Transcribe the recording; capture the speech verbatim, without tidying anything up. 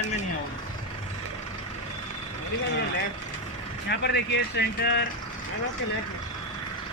में नहीं आओगे। यहाँ पर देखिए सेंटर। मैम आपके लेफ्ट में।